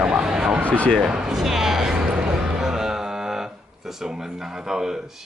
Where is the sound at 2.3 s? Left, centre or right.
Centre.